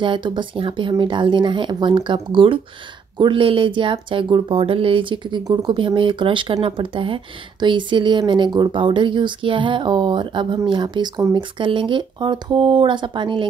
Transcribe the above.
जाए तो बस यहाँ पे हमें डाल देना है 1 कप गुड़। गुड़ ले लीजिए आप, चाहे गुड़ पाउडर ले लीजिए, क्योंकि गुड़ को भी हमें क्रश करना पड़ता है, तो इसीलिए मैंने गुड़ पाउडर यूज़ किया है। और अब हम यहाँ पे इसको मिक्स कर लेंगे और थोड़ा सा पानी लेंगे।